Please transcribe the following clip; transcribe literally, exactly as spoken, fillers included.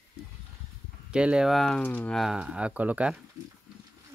¿Qué le van a, a colocar?